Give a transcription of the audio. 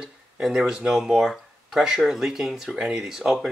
And there was no more pressure leaking through any of these openings.